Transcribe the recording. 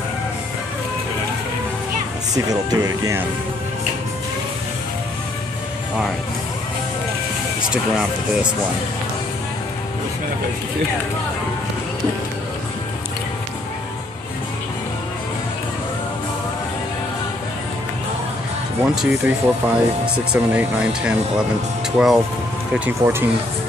Let's see if it'll do it again. Alright. Stick around for this one. 1, 2, 3, 4, 5, 6, 7, 8, 9, 10, 11, 12, 13, 14,